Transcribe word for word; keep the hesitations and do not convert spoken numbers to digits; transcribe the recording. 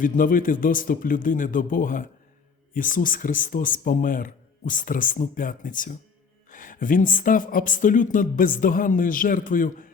Відновити доступ людини до Бога, Ісус Христос помер у Страсну п'ятницю. Він став абсолютно бездоганною жертвою.